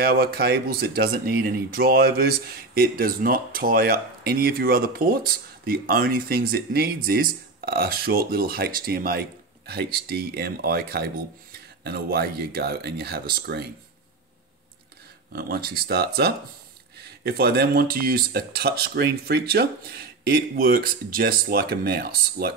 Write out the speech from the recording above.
Power cables, it doesn't need any drivers, it does not tie up any of your other ports. The only things it needs is a short little HDMI cable, and away you go, and you have a screen. Right, once she starts up, if I then want to use a touchscreen feature, it works just like a mouse. Like